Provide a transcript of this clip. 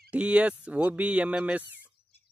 TSOBMMS.